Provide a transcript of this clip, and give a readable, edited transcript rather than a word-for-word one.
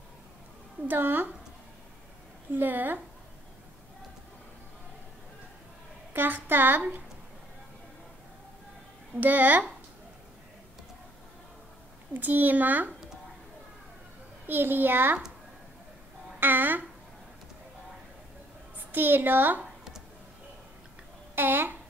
Dans le cartable de Dima, il y a un stylo et.